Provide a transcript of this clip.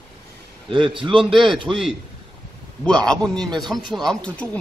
예, 딜러인데 저희 뭐야 아버님의 삼촌 아무튼 조금.